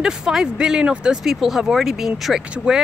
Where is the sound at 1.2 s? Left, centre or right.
Centre.